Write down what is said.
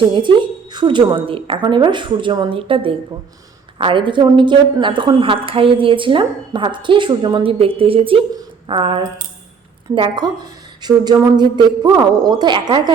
গেছি সূর্য মন্দির। এখন এবার সূর্য মন্দিরটা দেখব। আর এদিকে অন্যকে এতক্ষণ ভাত খাইয়ে দিয়েছিলাম, ভাত খেয়ে সূর্য মন্দির দেখতে এসেছি। আর দেখো সূর্য মন্দির দেখবো, ও তো একা একা।